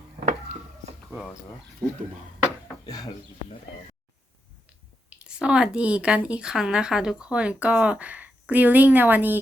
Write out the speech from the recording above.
Sieht cool aus, oder? Foto machen. Ja, das sieht nett aus. สวัสดีกันอีกครั้งนะคะทุกคนก็ grilling ในวันนี้